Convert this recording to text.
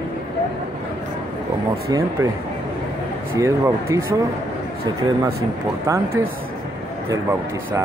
Como siempre, si es bautizo, se creen más importantes que el bautizado.